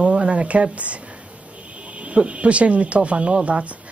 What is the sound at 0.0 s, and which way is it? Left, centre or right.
Speech, right.